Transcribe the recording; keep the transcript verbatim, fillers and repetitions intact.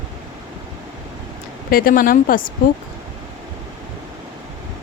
ఇప్పుడైతే మనం పసుపు.